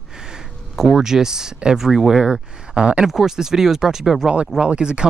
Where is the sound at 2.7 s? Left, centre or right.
Right.